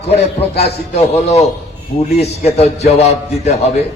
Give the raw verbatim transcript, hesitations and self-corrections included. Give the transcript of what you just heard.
করে প্রকাশিত হলো, পুলিশকে তো জবাব দিতে হবে।